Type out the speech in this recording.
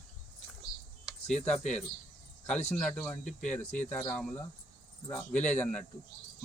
సీత పేరు కలిసినటువంటి పేరు సీతారాముల విలేజ్ అన్నట్టు.